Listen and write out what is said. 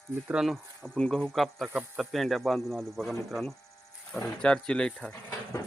मित्रांनो, आपण गहू कापता कापता पेंड्या बांधून आलो बघा मित्रांनो, कारण चारची लाईट आहे.